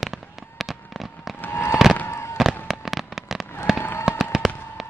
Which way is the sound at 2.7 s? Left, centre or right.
Centre.